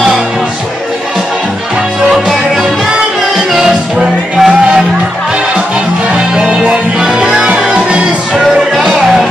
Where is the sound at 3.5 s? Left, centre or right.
Centre.